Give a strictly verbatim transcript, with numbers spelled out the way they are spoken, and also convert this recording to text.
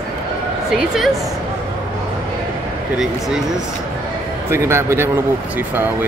Caesars? Could eat in Caesars. Thinking about we don't want to walk too far.